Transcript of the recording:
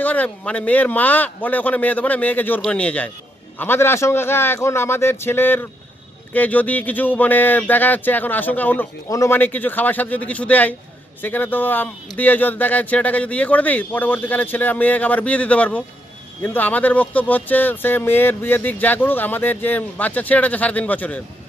মানে মেয়ের মা বলে ওখানে মেয়ে দেবো না, মেয়েকে জোর করে নিয়ে যায়। আমাদের আশঙ্কা এখন আমাদের ছেলের কে যদি কিছু মানে দেখা যাচ্ছে এখন আশঙ্কা অনুমানিক কিছু খাওয়ার সাথে যদি কিছু দেয়, সেখানে তো দিয়ে যদি দেখা যাচ্ছে ছেলেটাকে যদি ইয়ে করে দিই, পরবর্তীকালে ছেলে মেয়েকে আবার বিয়ে দিতে পারবো। কিন্তু আমাদের বক্তব্য হচ্ছে সে মেয়ের বিয়ে দিক যা করুক, আমাদের যে বাচ্চা ছেলেটা আছে 3.5 বছরের।